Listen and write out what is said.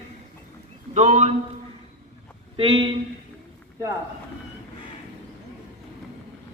2, 3, 4.